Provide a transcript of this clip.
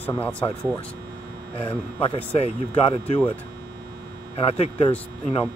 Some outside force. And like I say, you've got to do it. And I think there's, you know,